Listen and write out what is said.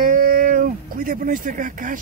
Cuida pra não estragar a caixa.